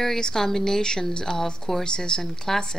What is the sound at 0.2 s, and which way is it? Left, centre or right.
Speech, centre.